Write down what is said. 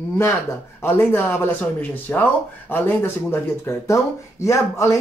Nada. Além da avaliação emergencial, além da segunda via do cartão e além